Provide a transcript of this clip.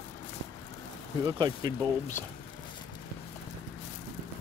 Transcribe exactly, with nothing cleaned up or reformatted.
They look like big bulbs.